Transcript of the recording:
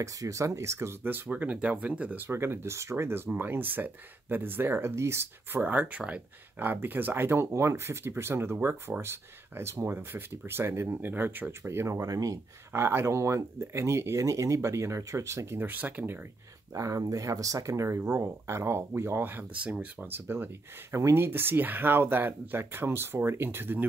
Next few Sundays, because we're going to delve into this. We're going to destroy this mindset that is there, at least for our tribe, because I don't want 50% of the workforce. It's more than 50% in our church, but you know what I mean. I don't want anybody in our church thinking they're secondary. They have a secondary role at all. We all have the same responsibility. And we need to see how that comes forward into the new